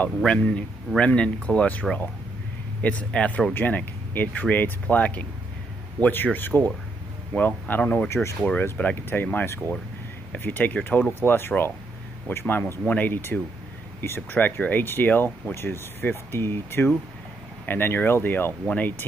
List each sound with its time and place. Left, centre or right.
0.2 s speech: centre
8.1 s speech: left
8.5 s speech: left